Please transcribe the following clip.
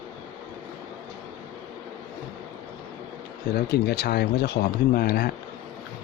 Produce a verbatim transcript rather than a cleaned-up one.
เสร็จแล้วกลิ่นกระชายมันก็จะหอมขึ้นมานะฮะ